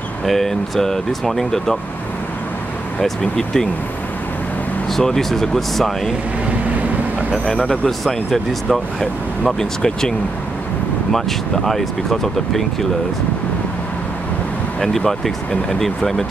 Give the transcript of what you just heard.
And this morning the dog has been eating. So this is a good sign. Another good sign is that this dog had not been scratching much the eyes because of the painkillers, antibiotics and anti-inflammatory.